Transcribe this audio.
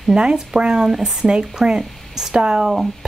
Nice brown snake print style.